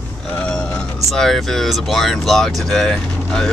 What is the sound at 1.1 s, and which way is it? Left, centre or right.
Speech, centre.